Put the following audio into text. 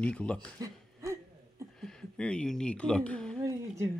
Unique look. Very unique look. What are you doing?